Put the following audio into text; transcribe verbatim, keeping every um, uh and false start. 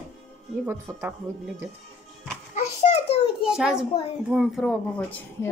И вот, вот так выглядит. А что это у тебя Сейчас такое? Будем пробовать.